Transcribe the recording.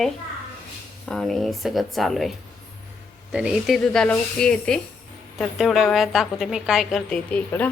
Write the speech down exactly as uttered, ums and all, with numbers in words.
आणि सगळं चालू आहे. तर इथे दुधाला उकळी येते, तर तेवढ्या वेळात दाखवते मी काय करते ते इकडं.